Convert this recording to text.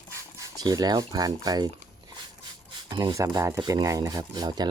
ฉีดแล้วผ่านไป1 สัปดาห์จะเป็นไงนะครับ เราจะ